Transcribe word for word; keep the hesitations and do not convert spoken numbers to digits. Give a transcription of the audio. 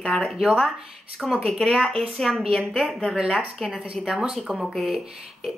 Yoga. Es como que crea ese ambiente de relax que necesitamos y como que